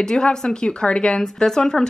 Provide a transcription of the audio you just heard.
I do have some cute cardigans. This one from